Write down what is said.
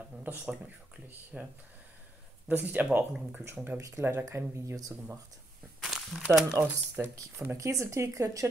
Das freut mich wirklich. Ja. Das liegt aber auch noch im Kühlschrank, da habe ich leider kein Video zu gemacht. Dann von der Käsetheke.